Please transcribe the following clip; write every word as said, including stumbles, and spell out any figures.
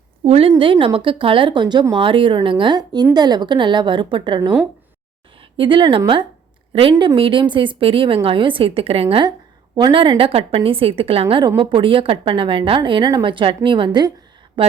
உளுந்து நமக்கு கலர் கொஞ்சம் மாறிடணுங்க. இந்த அளவுக்கு நல்லா வறுப்பட்டுறணும். இதில் நம்ம ரெண்டு மீடியம் சைஸ் பெரிய வெங்காயம் சேர்த்துக்கிறேங்க. ஒன்றா ரெண்டாக கட் பண்ணி சேர்த்துக்கலாங்க. ரொம்ப பொடியாக கட் பண்ண வேண்டாம். ஏன்னா நம்ம சட்னி வந்து.